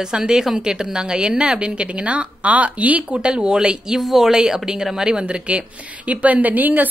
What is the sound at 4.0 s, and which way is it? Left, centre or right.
Speech, centre.